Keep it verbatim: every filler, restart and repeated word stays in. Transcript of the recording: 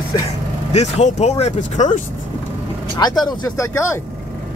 This whole boat ramp is cursed. I thought it was just that guy.